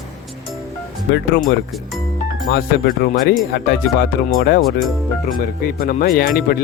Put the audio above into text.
Bedroom இருக்குது. Master bedroom மாதிரி attach பாத்ரூமோட ஒரு பெட்ரூம் இருக்குது. இப்போ நம்ம ஏணிப்படியில்.